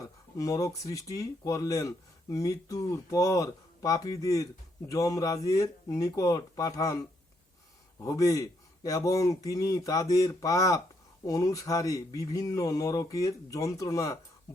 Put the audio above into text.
নরক সৃষ্টি করলেন। মৃত্যুর পর পাপীদের যমরাজের নিকট পাঠান হবে এবং তিনি তাদের পাপ অনুসারে বিভিন্ন নরকের যন্ত্রণা।